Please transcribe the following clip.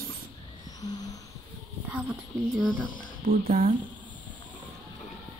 Ben bunu biliyorum. Buradan.